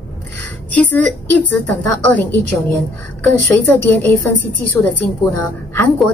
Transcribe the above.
其实一直等到2019年，跟随着 DNA 分析技术的进步呢，韩国。